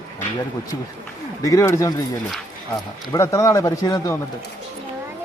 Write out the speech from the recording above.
ഞാൻ വിചാരിച്ചു കൊച്ചു ഡിഗ്രി പഠിച്ചുകൊണ്ടിരിക്കുകയല്ലേ. ആഹാ, ഇവിടെ എത്ര നാളെ പരിശീലനത്തിന് വന്നിട്ട്?